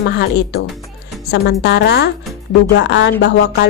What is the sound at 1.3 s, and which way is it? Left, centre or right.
Speech, left.